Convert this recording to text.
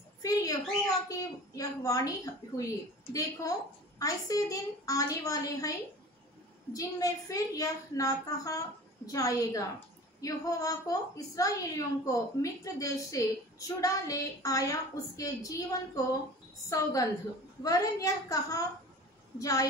फिर यहोवा की यह वाणी हुई, देखो ऐसे दिन आने वाले हैं जिनमें फिर यह ना कहा जाएगा, यहोवा को इस्राएलियों को मिस्र देश से छुड़ा ले आया उसके जीवन को सौगंध, वरन यह कहा जाए।